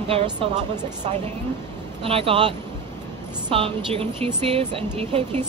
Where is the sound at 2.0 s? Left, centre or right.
Centre.